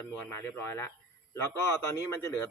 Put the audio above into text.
ำนวนมาเรียบร้อยแล้ว แล้วก็ตอนนี้มันจะเหลือ